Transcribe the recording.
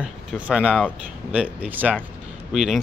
to find out the exact readings.